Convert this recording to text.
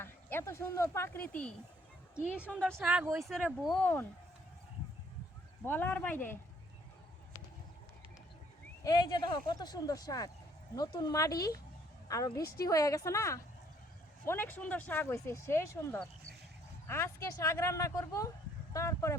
এত সুন্দর প্রাকৃতি, কি সুন্দর শাক হইছে রে বোন, বলার বাইরে। এই যে দেখো কত সুন্দর শাক, নতুন মাটি, আর বৃষ্টি হয়ে গেছে না, অনেক সুন্দর শাক হয়েছে, সেই সুন্দর। আজকে শাক রান্না করব, তারপরে।